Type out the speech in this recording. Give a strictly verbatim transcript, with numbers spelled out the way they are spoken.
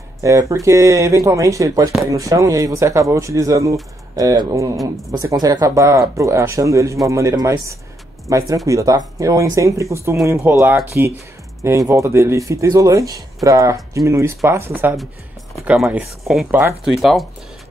É, porque eventualmente ele pode cair no chão e aí você acaba utilizando, é, um, você consegue acabar achando ele de uma maneira mais, mais tranquila, tá? Eu sempre costumo enrolar aqui, né, em volta dele fita isolante pra diminuir espaço, sabe? Ficar mais compacto e tal.